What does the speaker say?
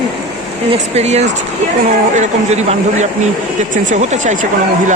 ইনএক্সপেরিয়েন্সড কোনো এরকম যদি বান্ধবী আপনি দেখছেন, সে হতে চাইছে কোনো মহিলা।